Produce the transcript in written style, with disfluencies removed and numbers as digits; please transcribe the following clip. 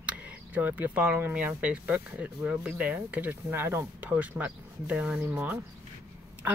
So if you're following me on Facebook, it will be there, because it's not, I don't post much there anymore.